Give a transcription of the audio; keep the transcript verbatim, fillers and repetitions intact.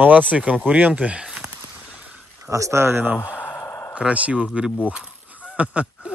Молодцы конкуренты. Оставили нам красивых грибов.